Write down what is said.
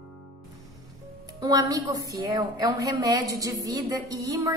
Um amigo fiel é um remédio de vida e imortalidade.